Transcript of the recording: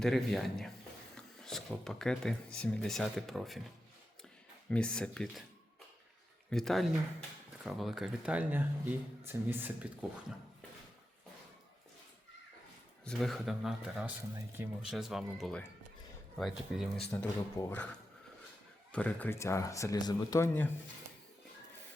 Дерев'яні. Склопакети, 70 профіль. Місце під вітальню, така велика вітальня, і це місце під кухню. З виходом на терасу, на якій ми вже з вами були. Давайте підіймемось на другий поверх. Перекриття залізобетонні.